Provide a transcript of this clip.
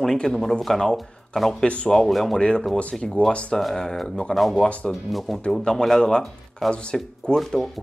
Um link do meu novo canal, canal pessoal, Léo Moreira, para você que gosta do meu canal, gosta do meu conteúdo, dá uma olhada lá, caso você curta o